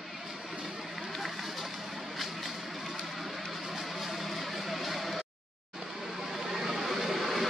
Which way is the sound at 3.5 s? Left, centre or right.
Centre.